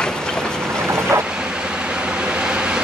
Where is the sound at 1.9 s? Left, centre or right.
Right.